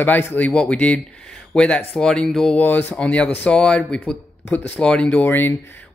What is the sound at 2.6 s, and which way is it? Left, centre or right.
Speech, left.